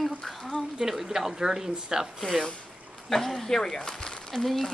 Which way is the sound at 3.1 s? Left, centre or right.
Centre.